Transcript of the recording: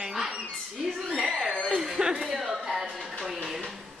I'm teasing hair like a real pageant queen.